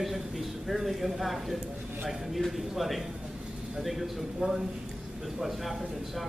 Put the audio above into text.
Could be severely impacted by community flooding. I think it's important with what's happened in San